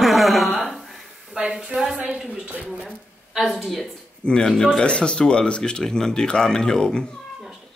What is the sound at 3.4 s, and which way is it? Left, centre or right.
Speech, centre.